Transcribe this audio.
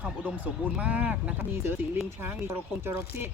ความอุดมสมบูรณ์มากนะครับมีเสือสิงห์ลิงช้างมีจระเข้